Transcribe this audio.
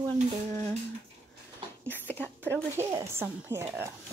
Wonder if it got put over here somewhere.